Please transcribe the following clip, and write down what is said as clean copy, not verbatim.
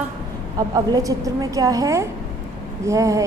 अब अगले चित्र में क्या है? यह है।